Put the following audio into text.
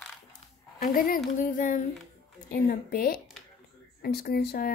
I'm gonna glue them in a bit. I'm just gonna show you.